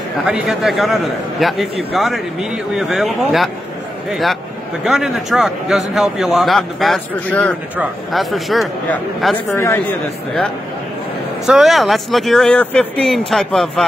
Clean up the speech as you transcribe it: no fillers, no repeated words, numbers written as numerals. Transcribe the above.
How do you get that gun out of there? Yeah. If you've got it immediately available, hey, the gun in the truck doesn't help you a lot when the bear's between you and the truck. That's for sure. Yeah. That's very nice. The idea of this thing. Yeah. So yeah, let's look at your AR-15 type of.